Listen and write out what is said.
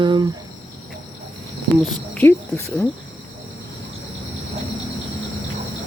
Mosquitoes, oh.